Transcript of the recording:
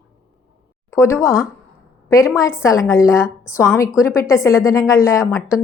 பொதுவாக பெருமாள் ஸ்தலங்களில் சுவாமி குறிப்பிட்ட சில தினங்களில் மட்டும்.